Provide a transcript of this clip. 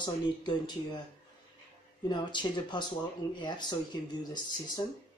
Also need going to change the password on app so you can view the system.